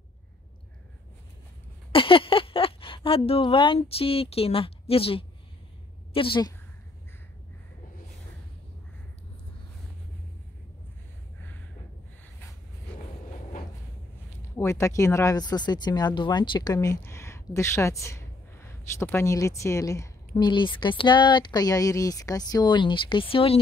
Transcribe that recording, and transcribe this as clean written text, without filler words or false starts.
Одуванчики. На, держи. Держи. Ой, такие нравятся с этими одуванчиками дышать, чтоб они летели. Мелиска сладкая, ириска, солнышко, солнышко.